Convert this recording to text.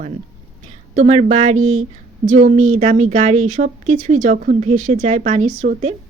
তোমার বাড়ি, জমি, দামি গাড়ি সব কিছুই যখন ভেসে যায় পানির স্রোতে।